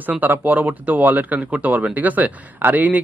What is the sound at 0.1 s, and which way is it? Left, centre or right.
A man's voice, right.